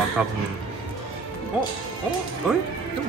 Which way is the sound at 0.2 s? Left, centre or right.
Centre.